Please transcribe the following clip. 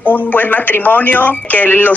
Un buen matrimonio, que los